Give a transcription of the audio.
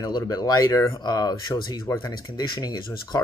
A little bit lighter, shows he's worked on his conditioning, his cardio.